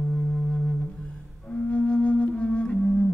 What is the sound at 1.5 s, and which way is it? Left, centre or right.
Flute, centre.